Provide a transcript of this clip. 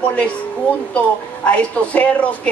Árboles junto a estos cerros que